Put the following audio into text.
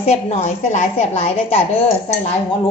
แซ่บหน่อย ใส่หลายแซ่บหลายเด้อจ้าเด้อ ใส่หลายหัวหลุ